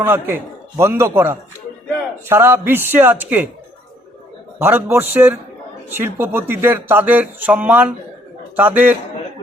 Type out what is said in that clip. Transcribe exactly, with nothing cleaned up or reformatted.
বন্ধ করা। সারা বিশ্বে আজকে ভারতবর্ষের শিল্পপতিদের তাদের সম্মান, তাদের।